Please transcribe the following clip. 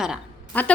आता.